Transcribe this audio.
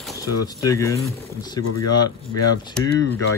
So let's dig in and see what we got. We have two die